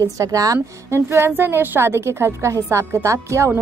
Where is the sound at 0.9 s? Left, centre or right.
Right.